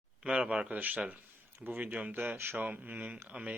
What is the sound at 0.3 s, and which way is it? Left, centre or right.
Speech, right.